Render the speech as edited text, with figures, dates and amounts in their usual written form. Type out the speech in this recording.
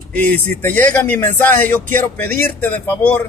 Y si te llega mi mensaje, yo quiero pedirte de favor.